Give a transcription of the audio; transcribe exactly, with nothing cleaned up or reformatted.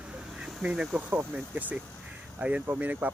May nagko-comment kasi. Ayan po, may nagpapa